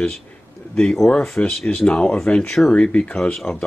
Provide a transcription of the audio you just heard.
The orifice is now a venturi because of the